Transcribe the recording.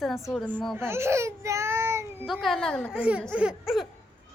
सोडून मोबाईल दुखायला लागलं का इंजेक्शन?